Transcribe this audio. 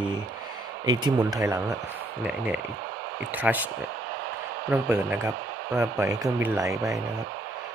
ไอ้ที่หมุนถอยหลังอะเนี่ยไอ้ thrust เนี่ย ไม่ต้องเปิดนะครับว่าปล่อยให้เครื่องบินไหลไปนะครับ